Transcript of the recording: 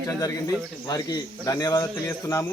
జరిగింది. వారికి ధన్యవాదాలు తెలియజేస్తున్నాము.